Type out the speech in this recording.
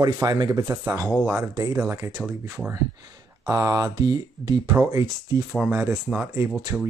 45 megabits, that's a whole lot of data, like I told you before. The ProHD format is not able to